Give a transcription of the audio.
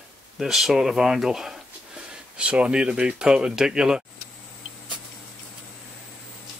This sort of angle, so I need to be perpendicular.